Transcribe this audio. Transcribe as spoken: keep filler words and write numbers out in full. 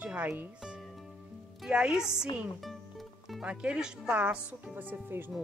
De raiz. E aí sim, com aquele espaço que você fez no